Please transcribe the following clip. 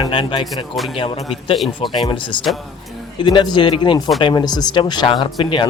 Front and back recording camera with infotainment system. ഇതിന്റെ അകത്ത് ചെയ്തിരിക്കുന്ന ഇൻഫോടൈൻമെൻറ്റ് സിസ്റ്റം ഷാർപ്പിന്റെയാണ്.